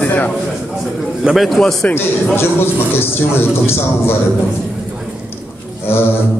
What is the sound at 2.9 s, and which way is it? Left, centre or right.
A man's voice, left.